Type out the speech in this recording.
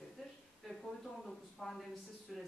Ve Covid-19 pandemisi süresi.